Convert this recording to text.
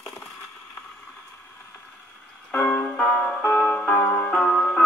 (no speech)